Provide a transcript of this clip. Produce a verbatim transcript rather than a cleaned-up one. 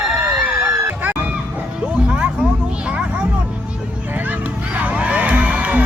ดูขาเขาดูขาเขานู่น